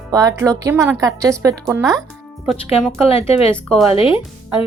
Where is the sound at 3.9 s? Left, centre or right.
Centre.